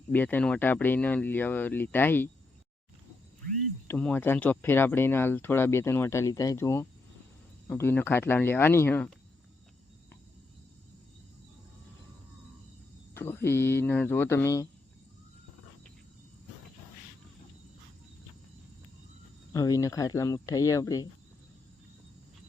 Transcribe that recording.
બે ત્રણ ઓટા આપણે એને લીધા હી. તો મોચાને ચોફેર આપણે એને હાલ થોડા બે ત્રણ ઓટા લીધા હી. જુઓ, હજુ એને ખાટલામાં લેવાની. હા, તો એને જુઓ તમે, હવે એને ખાટલામાં ઉઠાઈએ આપણે.